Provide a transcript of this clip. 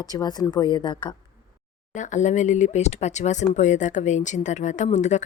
పచ్చివాసన పోయేదాకా. ఇలా అల్లం వెల్లుల్లి పేస్ట్ పచ్చివాసన పోయేదాకా వేయించిన తర్వాత ముందుగా